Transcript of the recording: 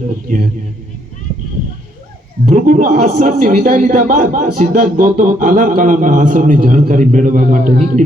ભૃગુનો આશ્રમની વિદાય લીધા બાદ સિદ્ધાર્થ ગૌતમ આલાર કલામના આશ્રમની જાણકારી મેળવવા માટે નીકળી.